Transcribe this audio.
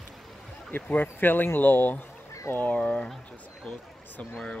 If we're feeling low or Just go somewhere.